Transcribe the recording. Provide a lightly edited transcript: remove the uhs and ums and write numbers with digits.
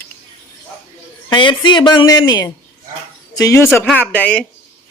ให้ FC เบิ่งแน่นี่ สิอยู่สภาพใด